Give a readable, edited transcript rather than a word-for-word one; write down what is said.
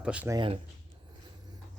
Tapos na yan.